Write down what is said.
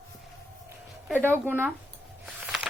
এটাও গোনা।